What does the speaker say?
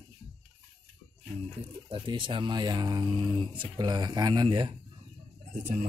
Nanti tadi sama yang sebelah kanan ya, itu cuma.